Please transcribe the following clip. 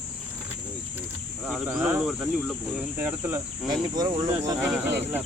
அதுக்குள்ள உள்ள ஒரு தண்ணி உள்ள போகுது. இந்த இடத்துல தண்ணி பூரா உள்ள போகும்.